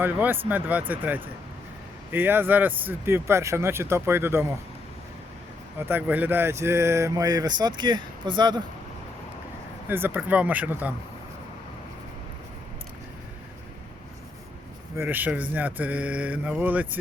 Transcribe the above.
08:23. І я зараз 12:30 ночі топаю додому. Отак виглядають мої висотки позаду. І запаркував машину там. Вирішив зняти на вулиці.